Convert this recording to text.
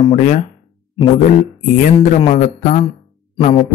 நம்முடைய முதல் இயந்திரமாகத்தான் நாம்.